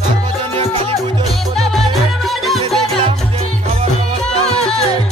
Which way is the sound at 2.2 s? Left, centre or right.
Centre.